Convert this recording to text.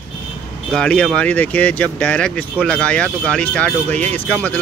गाड़ी हमारी देखिए जब डायरेक्ट इसको लगाया तो गाड़ी स्टार्ट हो गई है। इसका मतलब।